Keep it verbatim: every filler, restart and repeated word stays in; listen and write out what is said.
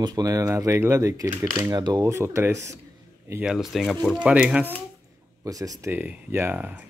Vamos a poner una regla de que el que tenga dos o tres y ya los tenga por parejas, pues este ya.